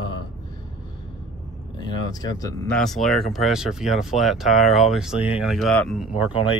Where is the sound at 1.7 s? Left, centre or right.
Centre.